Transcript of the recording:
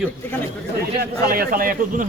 চালাইয়া চালাইয়া।